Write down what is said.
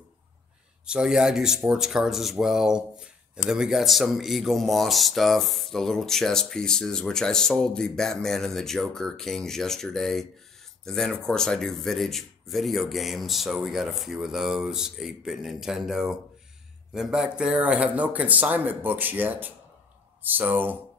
So yeah, I do sports cards as well. And then we got some Eaglemoss stuff, the little chess pieces, which I sold the Batman and the Joker Kings yesterday. And then, of course, I do vintage video games, so we got a few of those, 8-bit Nintendo. And then back there, I have no consignment books yet, so.